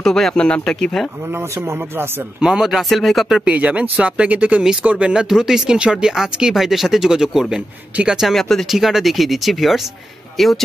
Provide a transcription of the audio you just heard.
ভাই, আপনার নামটা কি ভাই? আমার নাম হচ্ছে মোহাম্মদ রাসেল। মোহাম্মদ রাসেল ভাইকে আপনারা পেয়ে যাবেন। সো আপনারা কিন্তু কেউ মিস করবেন না, দ্রুত স্ক্রিনশট দিয়ে আজকেই ভাইদের সাথে যোগাযোগ করবেন। ঠিক আছে, আমি আপনাদের ঠিকানাটা দেখিয়ে দিচ্ছি ভিউয়ার্স। এ হচ্ছে।